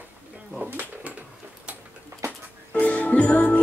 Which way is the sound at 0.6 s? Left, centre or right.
Right.